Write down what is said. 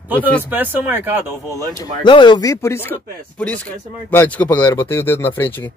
Todas as peças são marcadas, o volante é marcado. Não, eu vi, por isso que... Por isso que... Vai, desculpa, galera, botei o dedo na frente aqui.